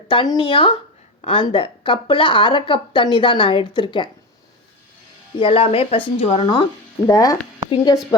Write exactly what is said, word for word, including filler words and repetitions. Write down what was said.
தண்ணியும் அந்த கப்பில் அரை கப் தண்ணி தான் நான் எடுத்திருக்கேன். எல்லாமே பிசைஞ்சு வரணும். இந்த ஃபிங்கர்ஸ்.